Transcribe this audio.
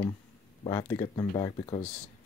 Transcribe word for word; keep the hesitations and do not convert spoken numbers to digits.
But I have to get them back because.